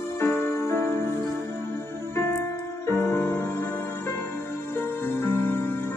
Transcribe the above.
(no speech)